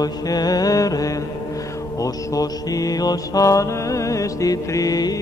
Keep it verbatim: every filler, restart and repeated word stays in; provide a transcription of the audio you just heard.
Χαίρε, ο σωσίος ανέστη.